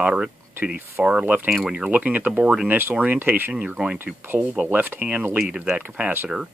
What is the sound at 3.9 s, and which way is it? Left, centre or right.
Speech, right.